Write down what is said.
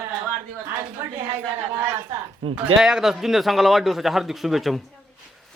वाढदिवस. आज बर्थडे आहे जरा भावाचा. द्या एकदा ज्युनियर संघाला वाढदिवसाच्या हार्दिक शुभेच्छा.